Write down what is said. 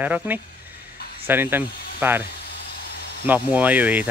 Elrakni. Szerintem pár nap múlva, jövő héten.